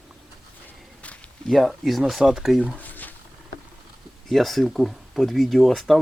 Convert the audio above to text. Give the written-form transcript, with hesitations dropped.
Я із насадкою. Я ссылку под видео оставлю.